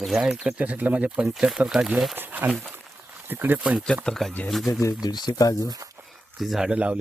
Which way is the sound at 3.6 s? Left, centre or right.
Centre.